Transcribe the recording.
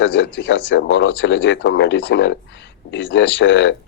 যে ঠিক আছে, বড় ছেলে যেহেতু মেডিসিনের বিজনেস।